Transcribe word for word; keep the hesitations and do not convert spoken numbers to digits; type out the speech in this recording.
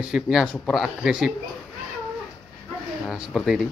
Agresifnya super agresif. Nah, seperti ini.